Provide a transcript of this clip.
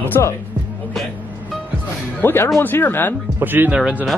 What's up? Okay. Look, everyone's here, man. What you eating there, Rinzin?